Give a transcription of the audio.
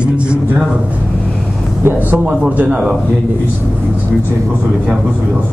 Janaba. Yeah, someone for janaba. Yeah, you say ghusl, if you have ghusl.